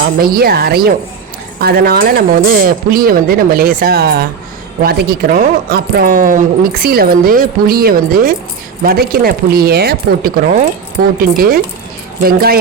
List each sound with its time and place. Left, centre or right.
0.2 s speech: right